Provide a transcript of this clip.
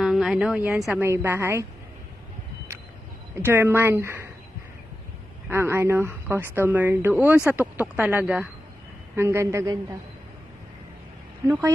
Ano, yan sa may bahay. German ang ano, customer. Doon sa tuktok talaga. Ang ganda-ganda. Ano kaya?